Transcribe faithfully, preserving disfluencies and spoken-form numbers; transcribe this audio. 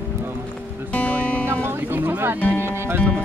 Um, trebuie să mai ridicăm lume? Hai să.